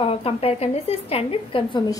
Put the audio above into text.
Compare करने से standard confirmation.